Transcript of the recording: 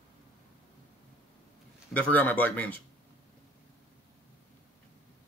I forgot my black beans.